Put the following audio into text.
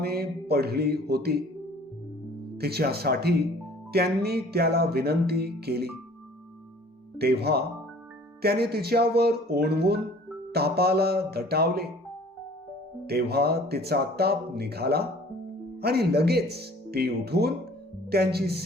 पडली होती. तिच्यासाठी त्यांनी त्याला विनंती केली. तेव्हा त्याने तिच्यावर ओणवून तापाला दटावले. तेव्हा तिचा ताप निघाला आणि लगेच ती उठून त्यांची.